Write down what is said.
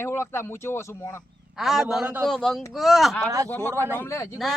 ઓળખતા હું ચેવો છું મોણો. આ બંકો બંકો. આ ગામમાં કોઈ નામ લે હજી. ના.